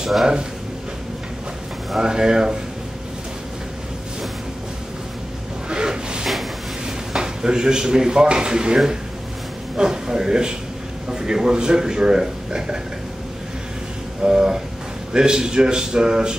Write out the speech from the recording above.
Side, I have, there's just so many pockets in here. Oh, there it is. I forget where the zippers are at. This is just some